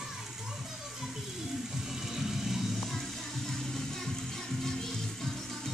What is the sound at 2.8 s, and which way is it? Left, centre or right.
Music, centre.